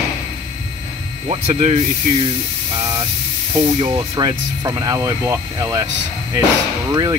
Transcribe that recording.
What to do if you pull your threads from an Alloyblock LS. It's really